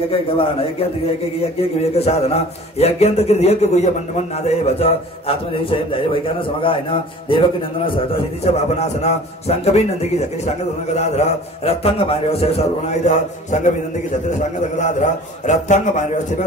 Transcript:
यज्ञ साधना यज्ञन्त यज्ञ गुह्य मन्नादेव च आत्मदेव स्वयं धैर्य वैज्ञान समगायन देवकी नन्दन सरता सिद्धि च पापनाशन शङ्खभिनन्दिकी जकिरी सङ्गत गदाधर रत्तङ्ग पाण्डव सर्वनायुध सङ्घभिनन्दिकी जतिर सङ्गत गदाधर रत्तङ्ग पाण्डव।